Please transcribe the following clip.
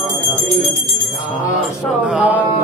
ধাত্রী।